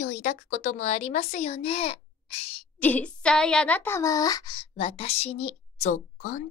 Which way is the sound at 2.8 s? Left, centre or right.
Centre.